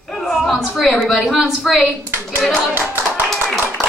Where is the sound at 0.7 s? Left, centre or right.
Centre.